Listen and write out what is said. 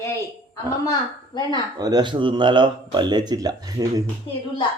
അമ്മമ്മ വേണ. ഒരു വർഷം തിന്നാലോ, പല്ലേച്ചില്ല. തരൂല.